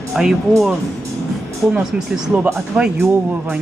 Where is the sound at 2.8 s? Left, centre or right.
Right.